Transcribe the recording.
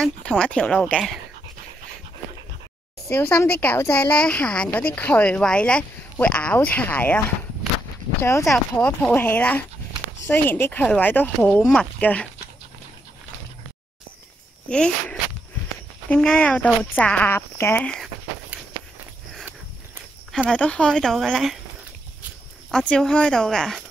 同一條路嘅。小心啲狗仔呢，行嗰啲渠位呢會咬柴啊！最好就抱一抱起啦。雖然啲渠位都好密㗎。咦？點解有道閘嘅？係咪都開到嘅呢？我照開到㗎。